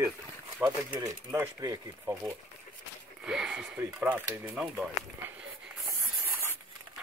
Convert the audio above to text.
Bota direito. Me dá o spray aqui, por favor. Aqui, ó, esse spray prata, ele não dói.